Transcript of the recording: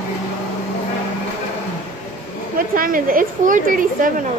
What time is it? It's 4:37.